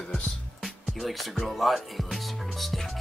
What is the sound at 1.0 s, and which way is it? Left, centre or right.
Speech, centre.